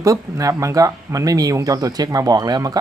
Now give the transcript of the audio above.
ปุ๊บนะครับมันไม่มีวงจรตรวจเช็คมาบอกแล้วมันก็